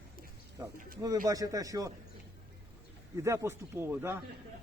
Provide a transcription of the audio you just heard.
Так. Ну, ви бачите, що йде поступово, да?